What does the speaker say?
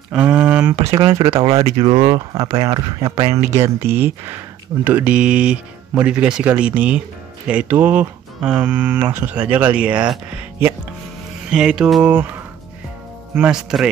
Pasti kalian sudah tahu lah di judul apa yang diganti untuk di modifikasi kali ini, yaitu langsung saja kali ya. Ya, yaitu Master.